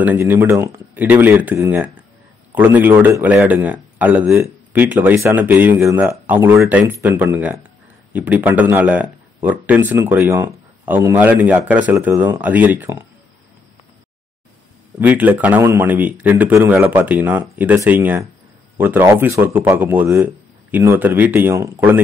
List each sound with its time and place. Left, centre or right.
0.0 s speech: centre
15.0 s speech: centre